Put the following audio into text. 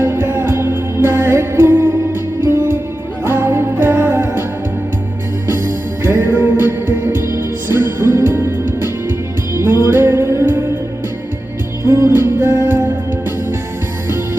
알까? 나의 꿈을 알까? 괴로울 때 슬픈 노래를 부른다.